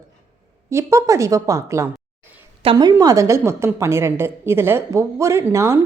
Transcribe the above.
இப்போ பதிவை பார்க்கலாம். தமிழ் மாதங்கள் மொத்தம் 12. இதில் ஒவ்வொரு 4